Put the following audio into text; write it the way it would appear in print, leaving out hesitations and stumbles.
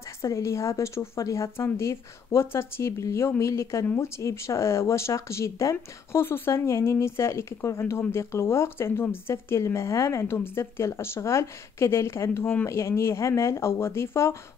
تحصل عليها باش توفر لها التنظيف والترتيب اليومي اللي كان متعب وشاق جدا، خصوصا يعني النساء اللي كيكون عندهم ضيق الوقت، عندهم بزاف ديال المهام، عندهم بزاف ديال الأشغال، كذلك عندهم يعني عمل أو وظيفة.